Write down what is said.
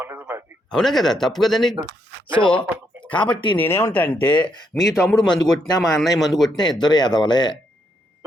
అవునా కదా? తప్పు కదండి. సో కాబట్టి నేనేమంటా అంటే, మీ తమ్ముడు మందు కొట్టినా మా అన్నయ్య మందు కొట్టినా ఇద్దరు ఎదవలే.